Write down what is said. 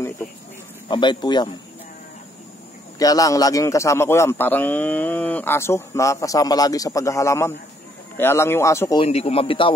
Ito. Mabait po yan. Kaya lang, laging kasama ko yan. Parang aso, nakakasama lagi sa paghahalaman. Kaya lang yung aso ko, hindi ko mabitawan.